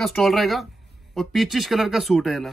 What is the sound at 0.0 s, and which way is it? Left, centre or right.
A man's voice, centre.